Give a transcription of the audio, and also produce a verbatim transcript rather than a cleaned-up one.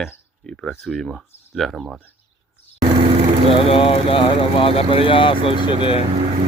І працюємо для громади. Шановна громада Переяславщини.